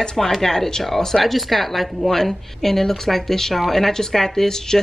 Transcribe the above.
That's why I got it, y'all. So I just got like one, and it looks like this, y'all. And I just got this just